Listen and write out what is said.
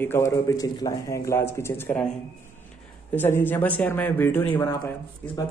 Cover भी change कराए हैं, ग्लास भी चेंज कराए हैं, तो सारी चीज़ें। बस यार मैं वीडियो नहीं बना पाया इस बात।